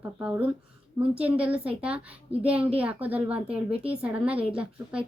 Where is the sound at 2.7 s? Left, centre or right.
Centre.